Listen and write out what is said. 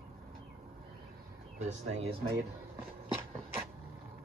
This thing is made.